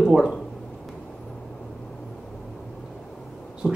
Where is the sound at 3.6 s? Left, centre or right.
Centre.